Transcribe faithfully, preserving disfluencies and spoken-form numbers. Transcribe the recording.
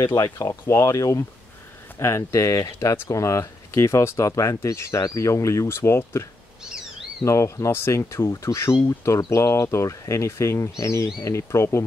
Like aquarium, and uh, that's gonna give us the advantage that we only use water. No, nothing to, to shoot or blood or anything, any, any problem.